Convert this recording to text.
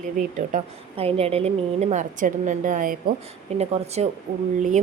ഉലുവ ഇട്ടു കേട്ടോ. അതിന്റെ ഇടയിൽ മീൻ മറിച്ചിടുന്നുണ്ട് ആയപ്പോൾ പിന്നെ കുറച്ച് ഉള്ളിയും.